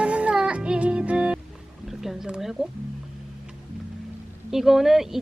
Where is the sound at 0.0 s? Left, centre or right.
Right.